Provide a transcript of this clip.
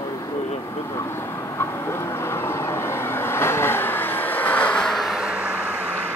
(no speech)